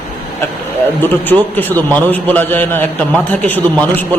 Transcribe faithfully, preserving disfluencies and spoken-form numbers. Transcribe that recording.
এক- দুটো চোখকে শুধু মানুষ বলা যায় না, একটা মাথাকে শুধু মানুষ বলা।